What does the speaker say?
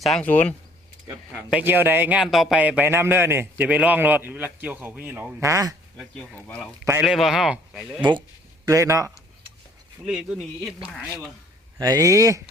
สร้างศูนย์ กับทาง ไปเกี่ยวใดงานต่อไปไปน้ำเด้อนี่จะไปล่องรถ เวลาเกี่ยวเขาพี่เรา ฮะ เวลาเกี่ยวเขาว่าเรา ไปเลยบ่เฮา ไปเลย บุกเลยเนาะ เลยตัวนี้เอ็ดบ่หายวะ ไอ้